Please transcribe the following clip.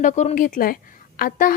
करून घेतलाय. आता.